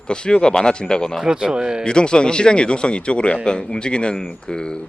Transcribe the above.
더 수요가 많아진다거나 그렇죠. 그러니까 예. 그런 유동성이 시장의 유동성이 이쪽으로 약간 움직이는 그.